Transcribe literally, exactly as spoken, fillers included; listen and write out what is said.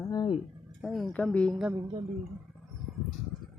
Ay, ay, kambing, kambing, kambing.